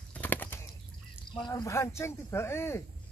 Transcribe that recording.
Mangan pancing tibake.